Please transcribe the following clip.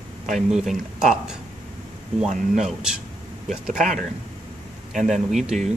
by moving up one note with the pattern. And then we do